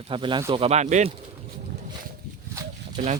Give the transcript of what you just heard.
พาไปล้างตัวกลับบ้านเบน ไปล้าง